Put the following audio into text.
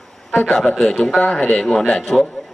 Tất cả Phật tử chúng ta hãy để ngọn đèn xuống.